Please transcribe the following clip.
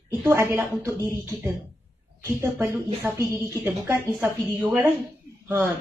Itu adalah untuk diri kita. Kita perlu insafi diri kita, bukan insafi diri orang lain.